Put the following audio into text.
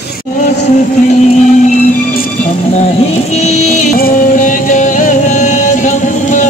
हम नहीं छोड़ेंगे।